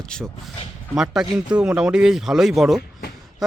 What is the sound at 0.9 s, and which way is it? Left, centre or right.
Speech, centre.